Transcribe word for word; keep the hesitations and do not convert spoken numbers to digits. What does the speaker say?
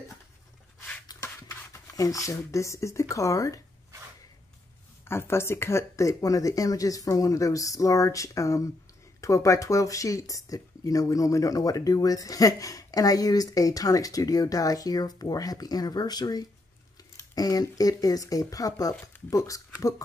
And so this is the card. I fussy cut the, one of the images from one of those large um, twelve by twelve sheets that, you know, we normally don't know what to do with. And I used a Tonic Studio die here for happy anniversary. And it is a pop-up books book.